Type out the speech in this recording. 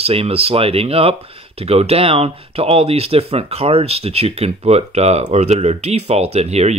Same as sliding up to go down to all these different cards that you can put, or that are default in here.